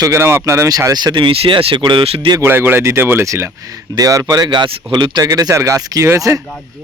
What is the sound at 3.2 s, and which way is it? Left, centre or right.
Speech, right.